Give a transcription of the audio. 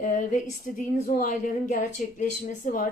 Ve istediğiniz olayların gerçekleşmesi var.